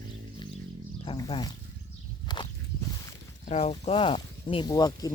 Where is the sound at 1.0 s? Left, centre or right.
Centre.